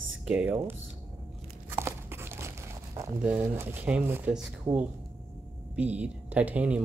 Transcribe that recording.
Scales. And then it came with this cool bead, titanium.